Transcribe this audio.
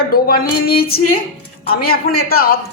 Do বানিয়ে নিয়েছি আমি। এখন এটা।